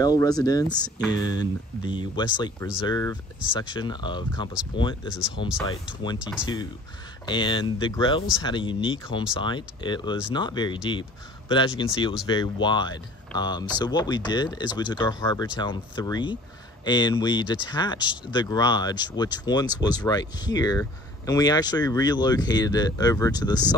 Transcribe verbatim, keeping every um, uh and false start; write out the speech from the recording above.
Residence in the Westlake Preserve section of Compass Point. This is home site twenty-two. And the Grells had a unique home site. It was not very deep, but as you can see, it was very wide. Um, so what we did is we took our Harbortown three and we detached the garage, which once was right here, and we actually relocated it over to the side.